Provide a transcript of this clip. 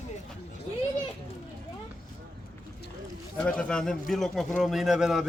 Evet efendim, Bir Lokma programı yine beraber.